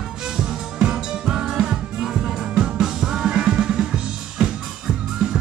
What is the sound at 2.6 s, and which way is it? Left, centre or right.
Drum, centre.